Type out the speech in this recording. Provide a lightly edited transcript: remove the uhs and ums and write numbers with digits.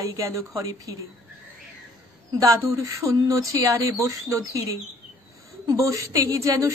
গেল ঘরে ফিরে। দাদুর শূন্য চেয়ারে বসল ধীরে, বসতেই যেন।